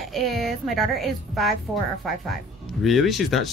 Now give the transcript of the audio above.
My daughter is 5'4" or 5'5". Really? She's not.